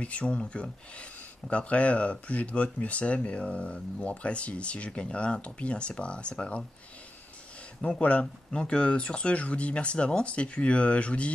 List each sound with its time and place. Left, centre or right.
0.0 s speech: left
8.0 s speech: left